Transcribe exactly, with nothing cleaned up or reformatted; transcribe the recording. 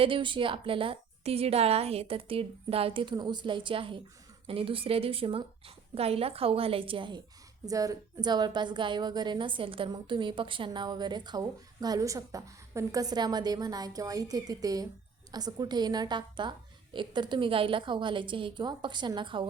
त्या दिवशी आपल्याला ती जी डाळ आहे तर ती डाळ तिथून उचलायची आहे आणि दुसऱ्या दिवशी मग गाईला खाऊ घालायची आहे. जर जवळपास गाय वगैरे नसेल तर मग तुम्ही पक्ष्यांना वगैरे खाऊ घालू शकता, पण कचऱ्यामध्ये म्हणा किंवा इथे तिथे असं कुठेही न टाकता एकतर तुम्ही गाईला खाऊ घालायची आहे किंवा पक्ष्यांना खाऊ.